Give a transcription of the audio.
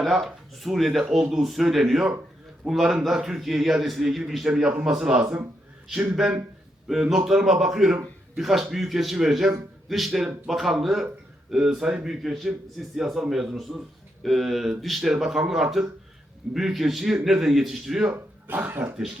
Hala Suriye'de olduğu söyleniyor. Bunların da Türkiye iadesiyle ilgili bir işlemin yapılması lazım. Şimdi ben notlarıma bakıyorum. Birkaç büyükelçi vereceğim. Dışişleri Bakanlığı, Sayın Büyükelçim, siz siyasal mezunusunuz. Dışişleri Bakanlığı artık Büyükelçiyi nereden yetiştiriyor? AK Parti Teşkilatı.